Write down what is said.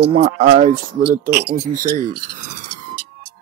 My eyes, really throw on some shades.